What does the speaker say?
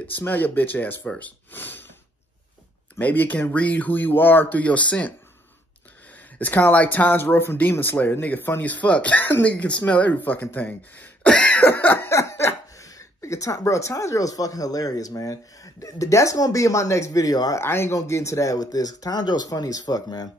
Smell your bitch ass first. Maybe it can read who you are through your scent. It's kind of like Tanjiro from Demon Slayer. Nigga funny as fuck. Nigga can smell every fucking thing. Nigga, bro, Tanjiro's fucking hilarious, man. That's gonna be in my next video. I ain't gonna get into that with this. Tanjiro's funny as fuck, man.